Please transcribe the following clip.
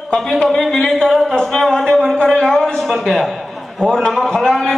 कभी कभी मिली तरह कस्मे वादे बनकर लावारिस बन गया और नमक हलाल ने।